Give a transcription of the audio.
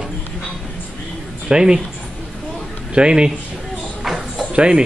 Janie. Janie. Janie.